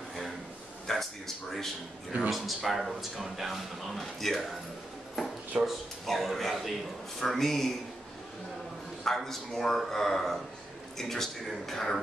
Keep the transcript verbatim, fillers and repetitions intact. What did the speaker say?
And that's the inspiration, you know? You're just inspired by what's going down in the moment. Yeah. Sure. Follow that lead. For me, I was more uh, interested in kind of.